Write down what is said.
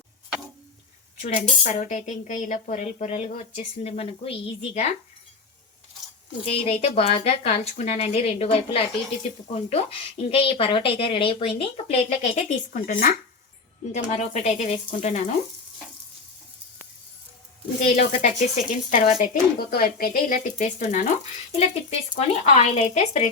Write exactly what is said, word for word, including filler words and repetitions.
చూడండి, పరోటా అయితే ఇంకా ఇలా పొరలు పొరలుగా వచ్చేస్తుంది మనకు ఈజీగా. ఇంకా ఇదైతే బాగా కాల్చుకున్నానండి, రెండు వైపులా అటు ఇటు తిప్పుకుంటూ. ఇంకా ఈ పరోటా అయితే రెడీ అయిపోయింది. ఇంకా ప్లేట్లోకి అయితే తీసుకుంటున్నా. ఇంకా మరొకటి అయితే వేసుకుంటున్నాను. ఇంకా ఇలా ఒక థర్టీ సెకండ్స్ తర్వాత అయితే ఇంకొక వైపుకి అయితే ఇలా తిప్పేస్తున్నాను. ఇలా తిప్పేసుకొని ఆయిల్ అయితే స్ప్రెడ్.